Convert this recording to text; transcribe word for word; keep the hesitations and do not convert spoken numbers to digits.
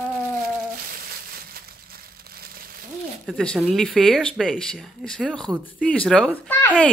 Het is een lieveheersbeestje. Is heel goed. Die is rood. Hey.